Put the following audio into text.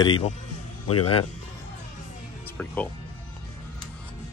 Medieval. Look at that. It's pretty cool.